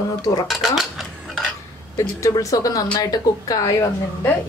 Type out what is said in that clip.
ഒന്ന് തുറക്കാം. വെജിറ്റബിൾസൊക്കെ നന്നായിട്ട് കുക്കായി വന്നിട്ടുണ്ട്.